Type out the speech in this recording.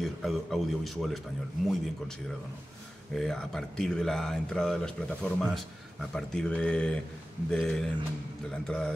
audiovisual español, muy bien considerado, ¿no? A partir de la entrada de las plataformas, a partir de la entrada.